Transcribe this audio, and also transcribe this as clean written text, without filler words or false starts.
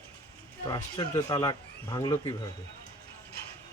তো আশ্চর্য, তালা ভাঙলো কিভাবে?